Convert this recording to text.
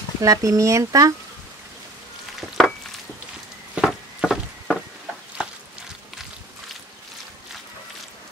La pimienta.